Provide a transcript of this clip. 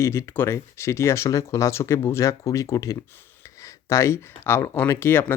Edit করে সেটি আসলে খোলা চোখে বোঝা খুবই কঠিন। তাই আর অনেকেই আপনার।